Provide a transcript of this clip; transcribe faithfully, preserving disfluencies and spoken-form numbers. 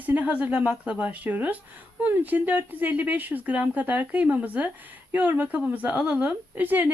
Hazırlamakla başlıyoruz. Bunun için dört yüz elli beş yüz gram kadar kıymamızı yoğurma kabımıza alalım. Üzerine